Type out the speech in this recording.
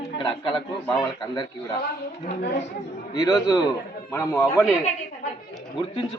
ఇక్కడ అక్కలకు బావలకు అందరికీ కూడా ఈరోజు మనము అవ్వని గుర్తించు.